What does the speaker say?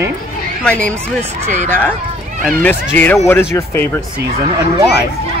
My name's Miss Jada. And Miss Jada, what is your favorite season and why?